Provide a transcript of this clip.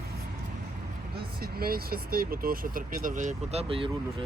Десь сідьмий, шестий, бо того, що торпеда вже як у тебе, і руль вже.